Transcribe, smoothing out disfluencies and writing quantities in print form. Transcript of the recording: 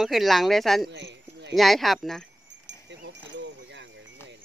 ขึ้นหลังเลยซั่น เมื่อย เมื่อย ย้ายทับนะ 16 กิโลบ่ย่างเลยเมื่อย